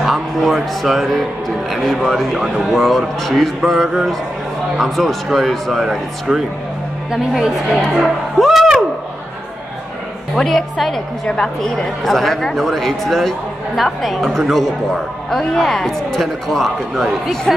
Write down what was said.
I'm more excited than anybody on the world of cheeseburgers. I'm so excited I can scream. Let me hear you scream. Woo! What are you excited? Because you're about to eat it. Because I haven't, know what I ate today? Nothing. A granola bar. Oh yeah. It's 10 o'clock at night. Because